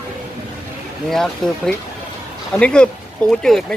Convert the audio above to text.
นี่ครับคือพริก อันนี้คือปูจืดไม่